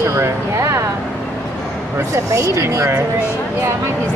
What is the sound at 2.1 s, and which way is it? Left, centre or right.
Speech, right.